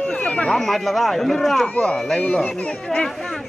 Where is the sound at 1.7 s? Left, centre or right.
Left.